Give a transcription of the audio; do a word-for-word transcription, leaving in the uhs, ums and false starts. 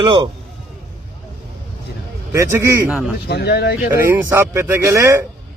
পেলো? পেয়েছে কি? না না। ইনসাফ পেতে গেলে।